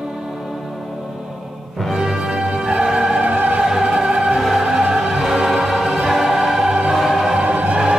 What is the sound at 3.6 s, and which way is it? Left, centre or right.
Music, centre.